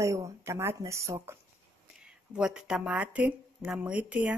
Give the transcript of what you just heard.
Томатный сок. Вот томаты намытые.